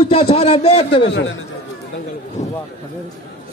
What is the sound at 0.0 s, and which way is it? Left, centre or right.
A man's voice, left.